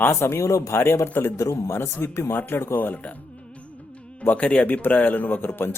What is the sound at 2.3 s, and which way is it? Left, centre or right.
Speech, left.